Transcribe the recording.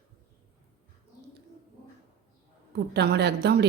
পুরটা আমার একদম।